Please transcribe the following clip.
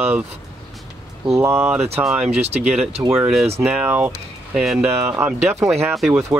of time just to get it to where it is now. And I'm definitely happy with where